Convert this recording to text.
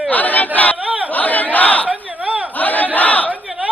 Sanjana. Sanjana.